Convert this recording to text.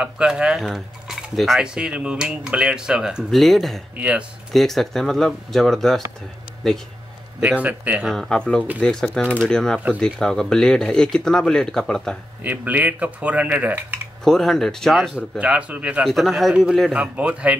आपका है। हाँ, देख IC removing blade सब है। ब्लेड है, यस, देख सकते हैं, मतलब जबरदस्त है। देखिए देख सकते हैं। हाँ, आप लोग देख सकते हैं वीडियो में आपको दिख रहा होगा ब्लेड है। ये कितना ब्लेड का पड़ता है? ये ब्लेड का 400 है। 400, 400 रुपया। 400 रुपये का इतना हैवी ब्लेड है। हाँ, बहुत हैवी।